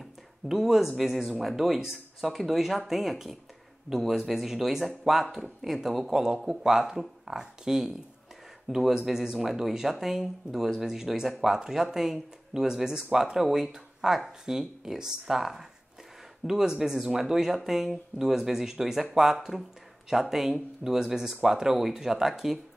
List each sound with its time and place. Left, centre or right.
0.0 s speech: centre
20.1 s speech: centre